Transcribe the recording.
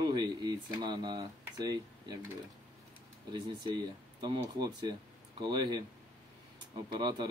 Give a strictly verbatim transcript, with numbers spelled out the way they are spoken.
Другий і ціна на цей, якби, різниця є. Тому, хлопці, колеги, оператори.